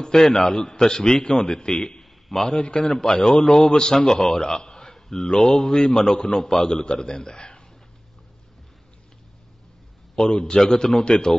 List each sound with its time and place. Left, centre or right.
0.0 s a man's voice: centre
2.3 s a man's voice: centre
2.6 s a man's voice: left
2.9 s a man's voice: centre
10.1 s a man's voice: left
10.6 s a man's voice: centre